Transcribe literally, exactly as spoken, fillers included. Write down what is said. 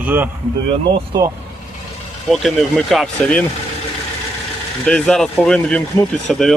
Вже дев'яносто, поки не вмикався він. Десь зараз повинен вімкнутися.